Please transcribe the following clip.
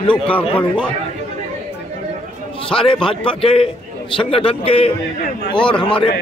लोकार्पण हुआ। सारे भाजपा के संगठन के और हमारे।